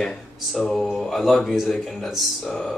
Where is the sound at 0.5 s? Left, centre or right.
Centre.